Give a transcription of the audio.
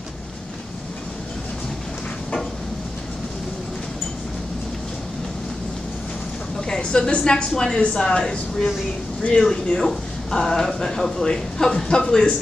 Okay, so this next one is really, really new, but hopefully this